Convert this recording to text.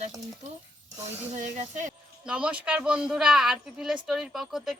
কিন্তু তৈরি হয়ে গেছে। নমস্কার বন্ধুরা, আরপি ভিলেজ স্টোরির পক্ষ থেকে।